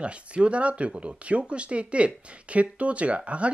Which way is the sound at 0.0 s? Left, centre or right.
Right.